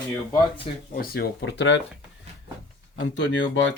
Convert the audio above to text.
Бацці, ось його портрет Антоніо Бацці.